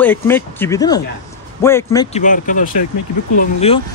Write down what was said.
Bu ekmek gibi değil mi? Bu ekmek gibi arkadaşlar, ekmek gibi kullanılıyor.